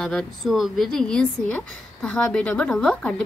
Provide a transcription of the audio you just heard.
So very ஈஸியாக தகாபி நம்ம.